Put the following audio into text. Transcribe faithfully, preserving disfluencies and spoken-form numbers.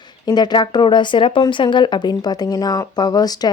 இந்த டிராக்டரோட சிறப்பம்சங்கள் அப்படின்னு பார்த்தீங்கன்னா பவர்.